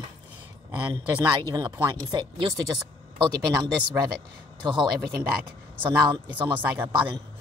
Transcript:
And there's not even a point. It used to just all depend on this rivet to hold everything back. So now it's almost like a button.